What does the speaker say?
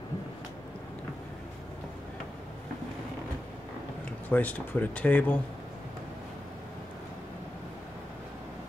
Got a place to put a table.